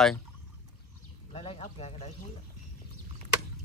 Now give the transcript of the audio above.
Lấy ốc ra cái để thúi.